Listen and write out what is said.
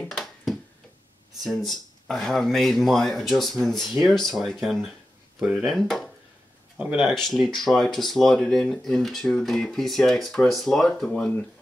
Since I have made my adjustments here so I can put it in, I'm gonna actually try to slot it in into the PCI Express slot, the one